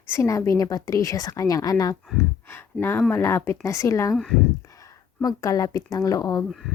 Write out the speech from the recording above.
Sinabi ni Patricia sa kanyang anak na malapit na silang magkalapit ng loob.